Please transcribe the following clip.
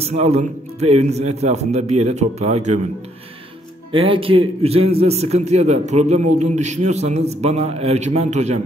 Alın ve evinizin etrafında bir yere toprağa gömün. Eğer ki üzerinizde sıkıntı ya da problem olduğunu düşünüyorsanız bana Ercüment Hocam.